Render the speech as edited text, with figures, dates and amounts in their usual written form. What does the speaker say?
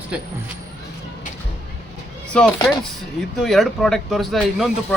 ಅಷ್ಟೇ. So friends, ಇದು ಎರಡು ಪ್ರಾಡಕ್ಟ್ ತೋರಿಸಿದ. ಇನ್ನೊಂದು.